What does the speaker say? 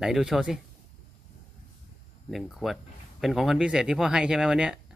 ไหนดูโชว์สิ1 ขวด เป็นของขวัญพิเศษที่พ่อให้ใช่ไหมวันเนี้ย?